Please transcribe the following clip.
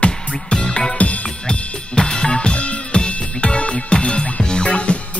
(no speech)